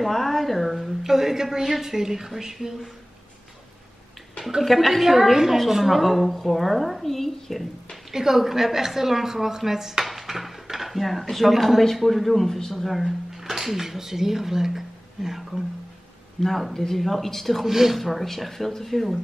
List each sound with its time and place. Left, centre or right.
0.0 s speech: centre
1.0 s a woman's voice: centre
4.7 s a woman's voice: centre
5.9 s speech: centre
8.1 s a woman's voice: centre
10.0 s dishes: centre
12.0 s speech: centre
12.4 s speech: centre
12.7 s speech: centre
16.3 s speech: centre
17.6 s a woman's voice: centre
17.9 s speech: centre